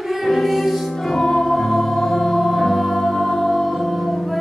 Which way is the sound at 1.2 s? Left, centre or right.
Centre.